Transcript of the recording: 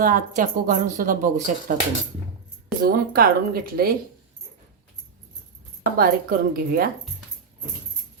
आत चाकू घालून सुद्धा बघू शकता तुम्ही. शिजवून काढून घेतले, बारीक करून घेऊया.